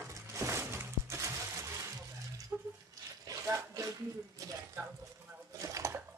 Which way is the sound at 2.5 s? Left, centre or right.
Right.